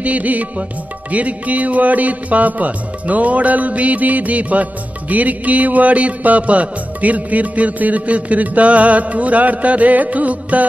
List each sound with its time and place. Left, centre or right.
0.0 s music: right